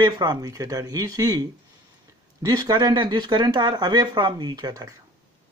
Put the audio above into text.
From each other. You see, this current and this current are away from each other.